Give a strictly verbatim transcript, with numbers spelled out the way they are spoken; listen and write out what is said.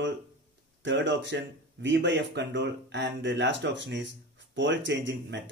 Third option V by F control, and the last option is pole changing method.